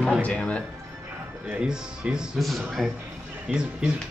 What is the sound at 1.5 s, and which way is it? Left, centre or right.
A man's voice, centre.